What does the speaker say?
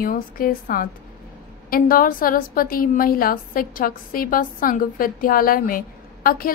News के साथ। इंदौर सरस्वती महिला शिक्षक सेवा संघ विद्यालय में अखिल।